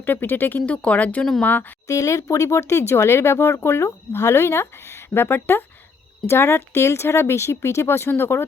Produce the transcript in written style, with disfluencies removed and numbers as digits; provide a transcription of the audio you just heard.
পিঠেটা কিন্তু করার জন্য মা তেলের পরিবর্তে জলের ব্যবহার করলো, ভালোই না ব্যাপারটা? যারা তেল ছাড়া বেশি পিঠে পছন্দ করো।